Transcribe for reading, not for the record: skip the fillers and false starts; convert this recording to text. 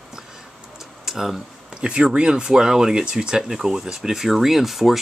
If you're reinforcing, I don't want to get too technical with this, but if you're reinforcing